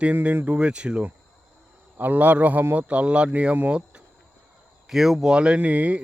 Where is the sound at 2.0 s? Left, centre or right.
Right.